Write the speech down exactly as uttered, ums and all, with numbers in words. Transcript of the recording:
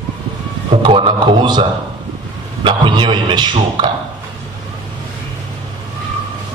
Huko wanakouza na kwenyewe imeshuka.